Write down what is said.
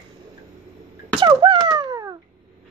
Ciao!